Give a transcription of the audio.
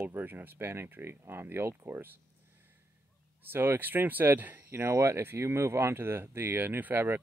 Version of spanning tree on the old cores. So Extreme said, you know what, if you move on to the new fabric,